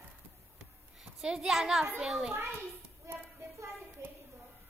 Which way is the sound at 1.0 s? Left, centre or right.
Centre.